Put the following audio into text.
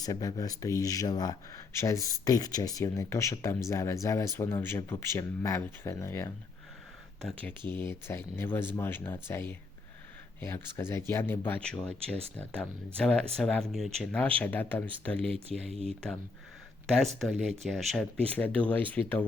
Себе просто ізжила. Ще з тих часів, не то, що там зараз. Зараз воно вже взагалі мертве, напевно. Так як і цей, невозможно цей, як сказати, я не бачу, от чесно, там, сравнюючи наше, да, там століття і там те століття, ще після Другої світової.